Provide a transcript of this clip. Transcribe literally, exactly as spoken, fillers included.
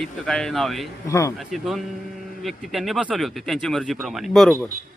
इतकं काय नाव आहे, हां असे दोन व्यक्ती त्यांनी बसवले होते त्यांच्या मर्जीप्रमाणे. बरोबर.